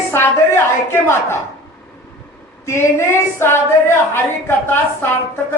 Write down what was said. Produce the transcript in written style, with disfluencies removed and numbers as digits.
सादरे ऐके माता, तेने सादरे हरिकथा सार्थक.